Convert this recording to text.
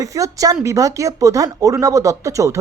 কৈফিয়ত চান বিভাগীয় প্রধান অরুণাভ দত্ত চৌধুরী।